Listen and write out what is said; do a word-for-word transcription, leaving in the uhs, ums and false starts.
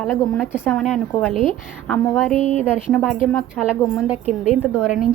చాలా గమ్మున వచ్చేసామని అనుకోవాలి. అమ్మవారి దర్శన భాగ్యం మాకు చాలా గమ్మున దక్కింది. ఇంత దూరం నుంచి.